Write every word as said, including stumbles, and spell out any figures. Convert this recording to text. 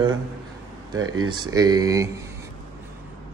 There is a